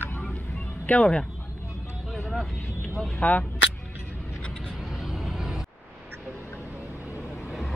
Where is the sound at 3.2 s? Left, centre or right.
Left.